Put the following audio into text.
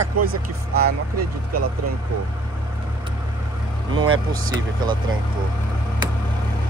Coisa que... Ah, não acredito que ela trancou. Não é possível que ela trancou.